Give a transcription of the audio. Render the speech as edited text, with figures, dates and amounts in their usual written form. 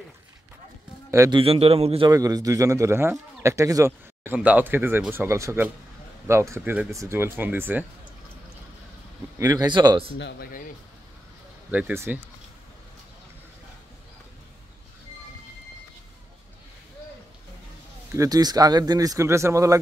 এই দুইজন ধরে মুরগি জবাই করিস, দুইজনে ধরে। হ্যাঁ, একটা কি এখন দাওয়াত খেতে যাইবো, সকাল সকাল দাওয়াত খেতে যাইতেছি। জুয়েল ফোন দিছে। মিরু খাইছস? না ভাই খাইনি। যাইতেছি। কিন্তু তুই আগের দিন স্কুল ড্রেসের মতো।